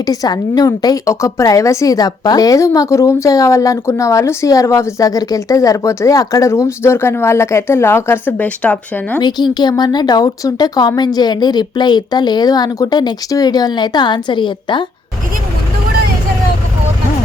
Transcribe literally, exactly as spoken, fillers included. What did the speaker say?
అన్ని ఉంటాయి, ఒక ప్రైవసీ తప్ప. లేదు మాకు రూమ్స్ కావాలనుకున్న వాళ్ళు సిఆర్ ఆఫీస్ దగ్గరికి వెళ్తే సరిపోతుంది. అక్కడ రూమ్స్ దొరకని వాళ్ళకైతే lockers best option. మీకు ఇంకేమన్నా డౌట్స్ ఉంటే కామెంట్ చేయండి, రిప్లై ఇస్తా. లేదు అనుకుంటే నెక్స్ట్ వీడియోని అయితే ఆన్సర్ చేస్తా. ఇది ముందు కూడా చేశారు కదా ఒక ఫోర్.